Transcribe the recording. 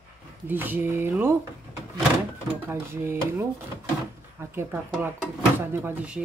De gelo, né? Colocar gelo. Aqui é pra colocar esse negócio de gelo.